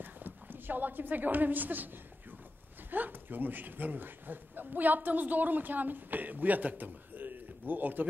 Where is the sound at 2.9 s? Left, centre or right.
Right.